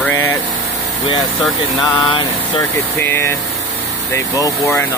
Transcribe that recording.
Red. We had circuit 9 and circuit 10. They both were in the